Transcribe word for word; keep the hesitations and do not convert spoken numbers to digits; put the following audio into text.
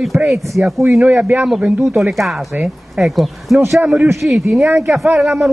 I prezzi a cui noi abbiamo venduto le case, ecco, non siamo riusciti neanche a fare la manutenzione.